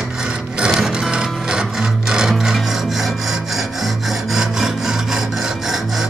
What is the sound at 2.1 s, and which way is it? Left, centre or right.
Filing, centre.